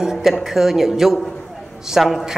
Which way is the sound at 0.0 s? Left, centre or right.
Centre.